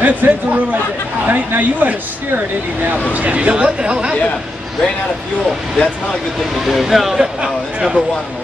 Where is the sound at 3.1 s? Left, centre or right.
Right.